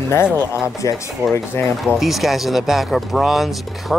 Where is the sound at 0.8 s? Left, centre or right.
Left.